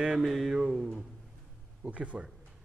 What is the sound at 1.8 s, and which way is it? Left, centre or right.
Speech, right.